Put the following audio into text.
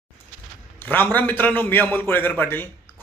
राम राम मित्रांनो, मी अमोल कोळेकर पाटील.